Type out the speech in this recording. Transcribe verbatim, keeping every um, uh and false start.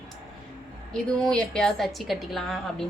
இதுவும் எப்பயாவது தச்சு கட்டிக்கலாம் அப்படின்னு.